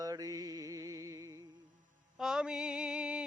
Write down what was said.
বাড়ি। আমি।